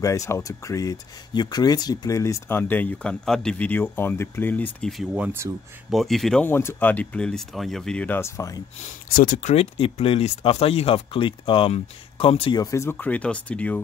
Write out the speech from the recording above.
Guys how to create. You create the playlist and then you can add the video on the playlist if you want to, but if you don't want to add the playlist on your video, that's fine. So to create a playlist, after you have clicked, come to your Facebook Creator Studio.